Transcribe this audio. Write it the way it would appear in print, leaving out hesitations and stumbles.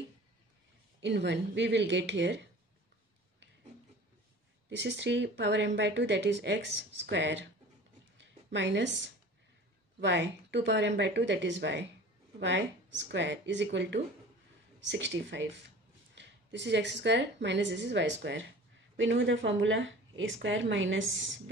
In 1 we will get here, this is 3 power m by 2, that is x square minus y, 2 power m by 2, that is y, y square is equal to 65. This is x square minus this is y square. We know the formula a square minus